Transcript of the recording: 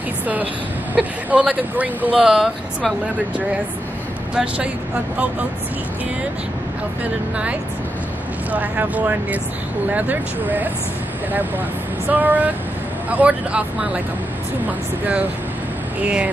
Piece of, I look like a green glove. It's my leather dress. But I'll show you an OOTN outfit of the night. So I have on this leather dress that I bought from Zara. I ordered it offline like 2 months ago, and